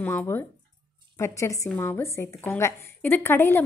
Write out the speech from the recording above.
மாவு, பச்சரிசி மாவு சேர்த்துக்கோங்க. இது கடையில்.